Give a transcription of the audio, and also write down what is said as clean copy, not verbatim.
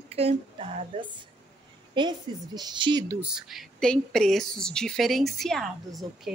Encantadas. Esses vestidos têm preços diferenciados, ok?